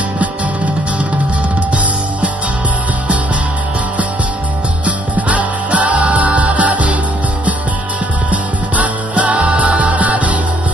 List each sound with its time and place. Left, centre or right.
4.8 s music: right
8.3 s music: right